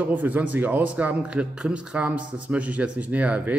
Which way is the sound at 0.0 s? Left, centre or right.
Right.